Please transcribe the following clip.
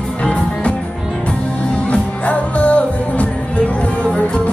That love.